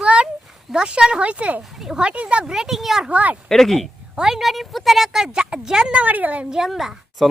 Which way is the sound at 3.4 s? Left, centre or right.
Centre.